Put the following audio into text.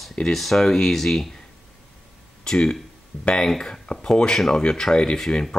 It is so easy to bank a portion of your trade if you're in